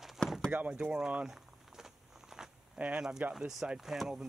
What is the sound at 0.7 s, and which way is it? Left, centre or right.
Walk, centre.